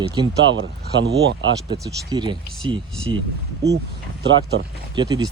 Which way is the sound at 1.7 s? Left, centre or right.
Centre.